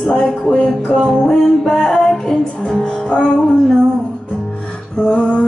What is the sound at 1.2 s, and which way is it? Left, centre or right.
Music, centre.